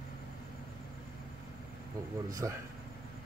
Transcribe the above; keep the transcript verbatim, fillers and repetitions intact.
What, what is that?